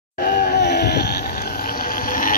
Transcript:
(no speech)